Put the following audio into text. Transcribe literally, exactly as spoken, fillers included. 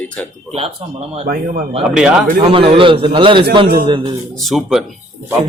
கிளாப்ஸ்லாம் பலமா இருக்கு. பயங்கரமா இருக்கு. அப்படியா? ஆமாண்ணா, உள்ள நல்ல ரெஸ்பான்ஸ் இருந்தது. சூப்பர்.